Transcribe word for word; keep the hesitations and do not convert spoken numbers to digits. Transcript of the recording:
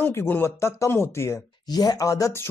की गुणवत्ता कम होती है। यह आदत।